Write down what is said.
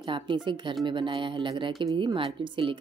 आपने इसे घर में बनाया है, लग रहा है कि अभी मार्केट से लेकर।